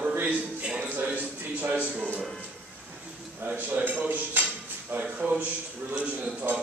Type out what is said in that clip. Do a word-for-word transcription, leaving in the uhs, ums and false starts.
Reasons. One is I used to teach high school there. Actually, I coached, I coached religion and taught.